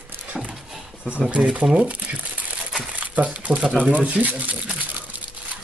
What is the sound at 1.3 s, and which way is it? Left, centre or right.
Speech, right.